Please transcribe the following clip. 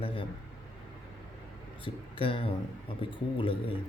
นะครับ19เอาไปคู่เลย